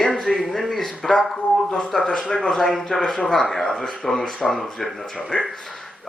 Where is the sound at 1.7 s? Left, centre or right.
Centre.